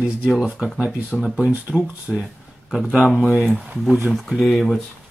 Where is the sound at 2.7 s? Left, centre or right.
Centre.